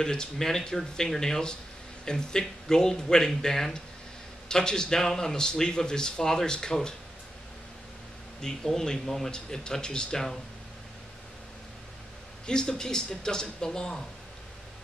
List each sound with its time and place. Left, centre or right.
0.0 s speech: centre
8.6 s speech: centre
12.4 s speech: centre